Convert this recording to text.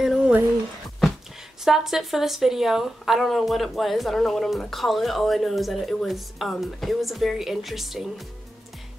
Away. So that's it for this video. I don't know what it was. I don't know what I'm gonna call it. All I know is that it was a very interesting